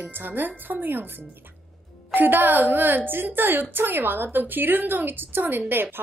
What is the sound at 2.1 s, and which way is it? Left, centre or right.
Speech, right.